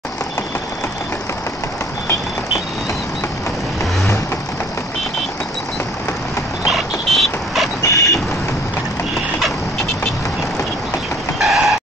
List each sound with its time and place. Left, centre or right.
6.6 s vehicle: centre
7.8 s vehicle: left
9.1 s a sound: centre
11.3 s chicken: centre